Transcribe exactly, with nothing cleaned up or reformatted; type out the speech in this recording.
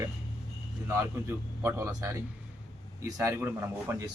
ఇది నాలుగు పటోలా శారీ. ఈ శారీ కూడా మనం ఓపెన్ చేసి.